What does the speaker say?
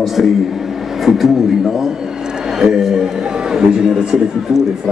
Nostri futuri, no? Le generazioni future.